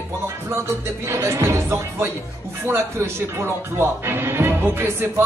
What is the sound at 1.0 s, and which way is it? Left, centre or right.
Speech, right.